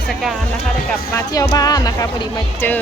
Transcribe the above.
ศกาลนะคะได้กลับมาเที่ยวบ้านนะคะพอดีมาเจอ